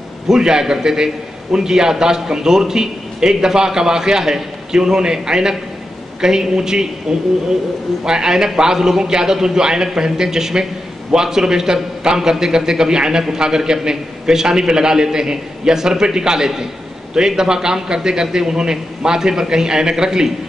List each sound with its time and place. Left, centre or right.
0.3 s a man's voice: centre